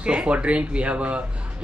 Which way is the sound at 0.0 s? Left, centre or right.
Right.